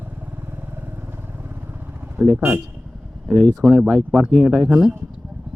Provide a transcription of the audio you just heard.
লেখা আছে। এই ইসকনের বাইক পার্কিং এটা এখানে।